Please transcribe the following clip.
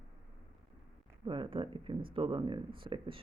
Bu arada ipimiz dolanıyor sürekli.